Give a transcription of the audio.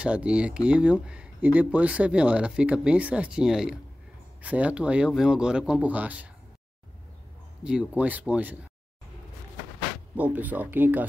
Encaixadinha aqui, viu? E depois você vê, ó, ela fica bem certinha aí, ó, certo? Aí eu venho agora com a borracha. Digo, com a esponja. Bom, pessoal, aqui.